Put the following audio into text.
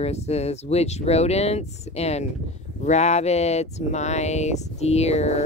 Viruses, which rodents and rabbits, mice, deer,